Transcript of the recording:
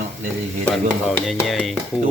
เดี๋ยวสิเฮ็ด ปั้น ให้เบิ่ง เผาใหญ่ๆ คู่